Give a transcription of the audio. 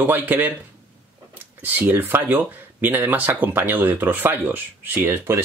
Luego hay que ver si el fallo viene además acompañado de otros fallos. Si puede